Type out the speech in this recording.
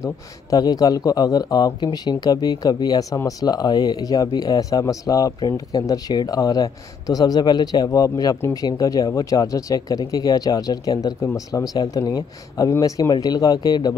दूँ ताकि कल को अगर आपकी मशीन का भी कभी ऐसा मसला आए या भी ऐसा मसला प्रिंट के अंदर शेड आ रहा है तो सबसे पहले जो है वो आप अपनी मशीन का जो है वो चार्जर चेक करें कि क्या चार्जर के अंदर कोई मसला मसाइल तो नहीं है। अभी मैं इसकी मल्टी लगा के डबल।